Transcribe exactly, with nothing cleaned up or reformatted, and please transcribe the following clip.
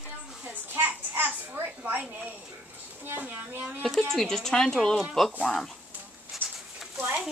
Because cats ask for it by name. Meow, meow, meow, meow. Look at you, just turn into a little bookworm. What?